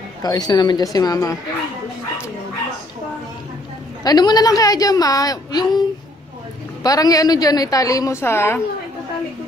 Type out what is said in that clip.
Kaayos na naman dyan si Mama. Ano mo na lang kaya dyan, Ma? Yung parang yung ano dyan, itali mo sa... Itatali ko.